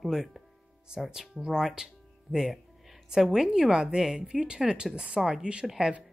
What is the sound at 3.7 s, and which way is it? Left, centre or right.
A woman's voice, right.